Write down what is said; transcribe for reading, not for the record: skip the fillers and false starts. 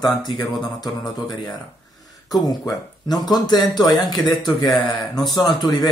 Tanti che ruotano attorno alla tua carriera. Comunque, non contento, hai anche detto che non sono al tuo livello.